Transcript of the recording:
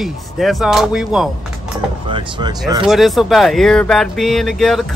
Peace. That's all we want. Yeah, facts, facts, facts. That's what it's about. Everybody being together.